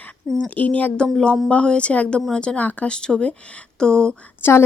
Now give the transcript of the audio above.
ইনি একদম লম্বা হয়েছে, একদম মনে হচ্ছে আকাশ ছোবে। তো চালের।